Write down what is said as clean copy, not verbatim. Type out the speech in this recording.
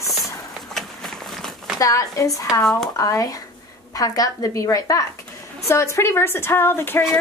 That is how I pack up the BeRightBack. So it's pretty versatile. The carrier